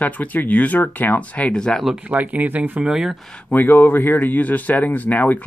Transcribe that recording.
Touch with your user accounts. Hey, does that look like anything familiar? When we go over here to user settings, now we click